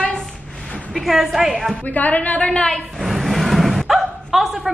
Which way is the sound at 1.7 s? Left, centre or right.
Left.